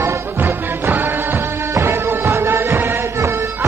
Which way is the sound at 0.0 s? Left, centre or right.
Right.